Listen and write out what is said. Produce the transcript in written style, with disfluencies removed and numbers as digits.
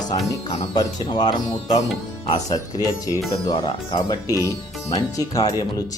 కనపరిచిన వారమవుతాము ఆ సత్క్రియ చేయుట ద్వారా. కాబట్టి మంచి కార్యములు.